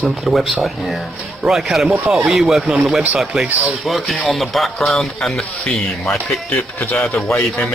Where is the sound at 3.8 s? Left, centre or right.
Centre.